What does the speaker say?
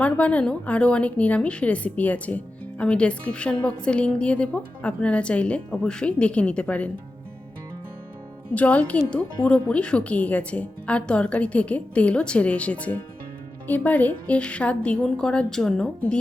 আমার বানানো আরও অনেক নিরামিষ রেসিপি আছে, আমি ডেসক্রিপশান বক্সে লিঙ্ক দিয়ে দেবো, আপনারা চাইলে অবশ্যই দেখে নিতে পারেন। জল কিন্তু পুরোপুরি শুকিয়ে গেছে আর তরকারি থেকে তেলও ছেড়ে এসেছে। এবারে এর স্বাদ দ্বিগুণ করার জন্য দিয়ে